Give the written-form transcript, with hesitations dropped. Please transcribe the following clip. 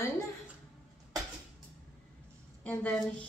And then